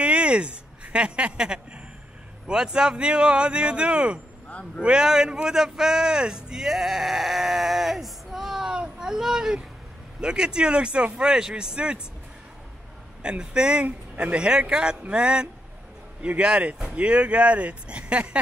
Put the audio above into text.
He is. What's up, Niro? How do you do? I'm great. We are in Budapest. Yes! Oh, I love it. Look at you, look so fresh with suit and the thing and the haircut, man. You got it. You got it.